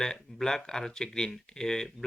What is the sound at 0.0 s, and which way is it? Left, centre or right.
Speech, centre.